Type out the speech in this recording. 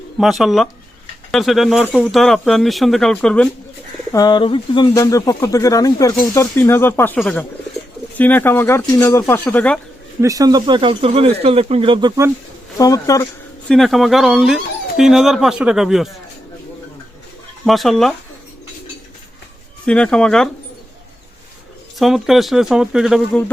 মাশাল্লাহ। সেটা নর কবুতর, আপনারা নিঃসন্দেহে কালেক্ট করবেন। রফিক পিজন ব্র্যান্ডের পক্ষ থেকে রানিং পেয়ার কবুতর 3500 টাকা। চীনা কামাগার 3500 টাকা, নিঃসন্দেহে আপনারা কালেক্ট করবেন। স্টাইল দেখবেন, গ্রাফ দেখবেন, চমৎকার চীনা কামাগার অনলি 3500 টাকা ভিউয়ার্স। মাশাল্লাহ, চীনা কামাগার চমৎকার স্টাইলে চমৎকার গেটআপের কবুতর।